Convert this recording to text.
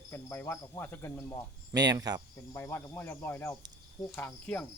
เป็นใบวัดออกมาซะเกินมันบ่ แม่นครับ เป็นใบวัดออกมาเรียบร้อยแล้ว ผู้ข้างเคียง